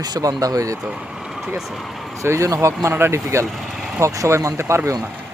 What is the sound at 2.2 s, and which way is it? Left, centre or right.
Speech, right.